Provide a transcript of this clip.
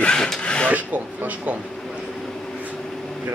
Флажком, флажком.